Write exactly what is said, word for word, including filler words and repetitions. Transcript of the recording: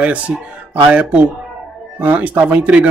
S, a Apple ah, estava entregando.